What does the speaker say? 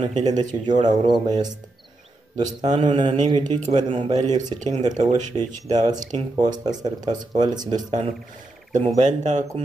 هیله ده چې جوړ او روغ به یاست. دوستانو، نننۍ ویډیو کې به د موبایل یو setting درته وښیو چې دغه setting په واسطه سره تاسو کولی شئ دوستانو د موبایل دغه کوم.